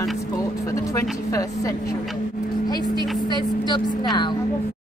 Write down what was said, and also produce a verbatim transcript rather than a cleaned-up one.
Transport for the twenty-first century. Hastings says Dubs now.